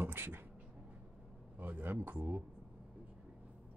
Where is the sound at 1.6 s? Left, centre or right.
Right.